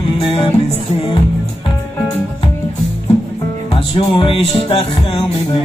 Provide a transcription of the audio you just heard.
נמסים, משהו משתחרר.